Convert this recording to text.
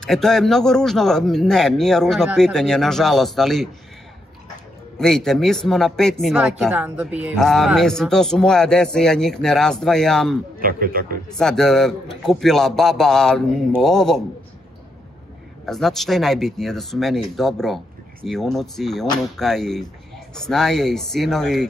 E, to je mnogo ružno, ne, nije ružno pitanje, nažalost, ali vidite, mi smo na 5 minuta. Svaki dan dobijaju, stvarno. A, mislim, to su moja deca, ja njih ne razdvajam. Tako je, tako je. Sad, kupila baba ovo. A znate šta je najbitnije? Da su meni dobro i unuci, i unuka, i snaje, i sinovi.